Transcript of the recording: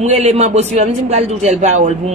M rele manbo Sivè, m di m pral di w tèl pawòl pou.